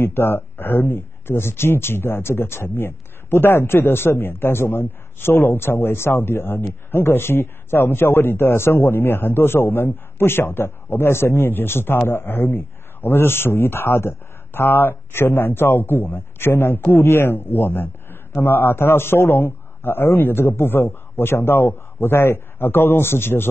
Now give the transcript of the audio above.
的儿女，这个是积极的这个层面。不但罪得赦免，但是我们收容成为上帝的儿女。很可惜，在我们教会里的生活里面，很多时候我们不晓得我们在神面前是他的儿女，我们是属于他的，他全然照顾我们，全然顾念我们。那么谈到收容儿女的这个部分，我想到我在高中时期的时候。